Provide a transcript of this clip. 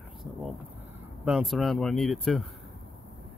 So it won't bounce around when I need it to.